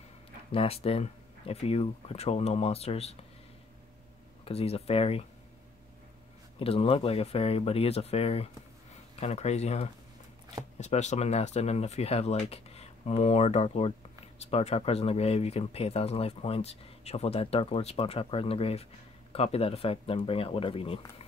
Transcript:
Nastin, if you control no monsters, because he's a fairy. He doesn't look like a fairy, but he is a fairy. Kind of crazy, huh? Especially summon Nastin, and if you have like more Dark Lord spell trap cards in the grave, you can pay 1,000 life points, shuffle that Dark Lord spell trap card in the grave, copy that effect, then bring out whatever you need.